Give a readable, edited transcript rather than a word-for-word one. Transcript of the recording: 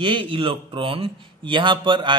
ये इलेक्ट्रॉन यहाँ पर।